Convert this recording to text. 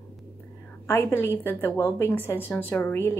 I believe that the well-being sessions are really